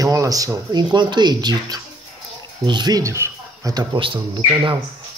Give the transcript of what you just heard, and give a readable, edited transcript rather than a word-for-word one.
Enrolação. Enquanto eu edito os vídeos, vai estar postando no canal.